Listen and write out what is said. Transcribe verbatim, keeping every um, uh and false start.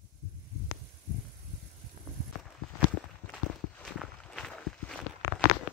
(no speech)